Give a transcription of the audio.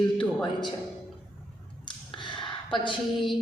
જીવતું હોય છે. પછી.